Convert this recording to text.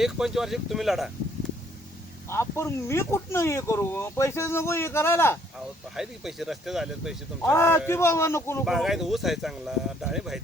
एक पंचवार्षिक तुम्ही लढा. आपण मी कुठनं हे करू? पैसे नको हे करायला. अहो, आहेत की पैसे, रस्ते झाले पैसे तुमचे. की बाबा, नको नको. बागायत ऊस आहे चांगला, डाळिंब आहे.